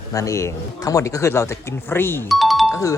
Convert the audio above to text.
นั่นเอง ทั้งหมดนี้ก็คือเราจะกินฟรี ก็คือ